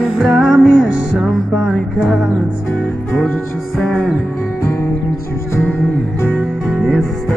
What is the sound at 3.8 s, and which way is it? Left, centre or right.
Music, centre.